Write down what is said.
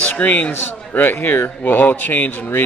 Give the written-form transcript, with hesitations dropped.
Screens right here will all change and read.